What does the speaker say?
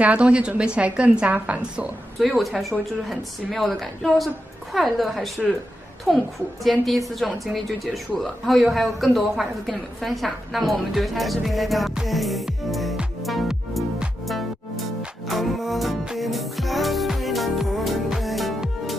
其他东西准备起来更加繁琐，所以我才说就是很奇妙的感觉，不知道是快乐还是痛苦。今天第一次这种经历就结束了，然后还有更多的话也会跟你们分享。那么我们就下次视频再见啦。 I'm all up in the clouds when it's pouring rain.